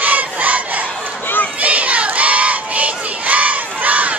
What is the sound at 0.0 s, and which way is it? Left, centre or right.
Fowl, right.